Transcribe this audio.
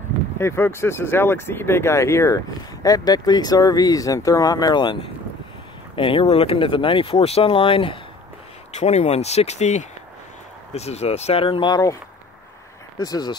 Hey folks, this is Alex the eBay guy here at Beckley's RVs in Thurmont, Maryland. And here we're looking at the 94 Sunline 2160. This is a Saturn model. This is a